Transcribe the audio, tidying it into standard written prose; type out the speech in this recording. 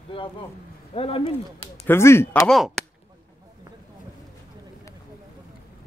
Fevzi, avant.